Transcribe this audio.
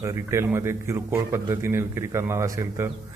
रिटेलमध्ये किरकोळ पद्धतीने विक्री करणार असेल तर.